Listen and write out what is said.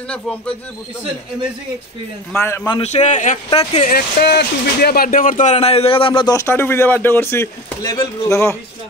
It's an amazing experience. মানুষে একটা টুপি দিয়ে বার্থডে করতে পারে না, এই জায়গাতে আমরা 10টা টুপি দিয়ে বার্থডে করছি। Level bro. দেখো।